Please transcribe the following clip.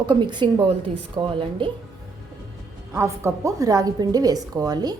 ఒక mixing bowl తీసుకోవాలండి. Half cup రాగి పిండి వేసుకోవాలి.